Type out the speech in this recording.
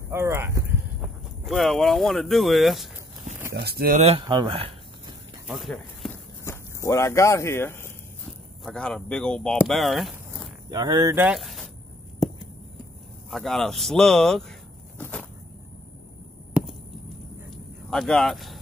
All right. Well, what I want to do is, y'all still there? All right. Okay. What I got here, I got a big old ball bearing. Y'all heard that? I got a slug. I got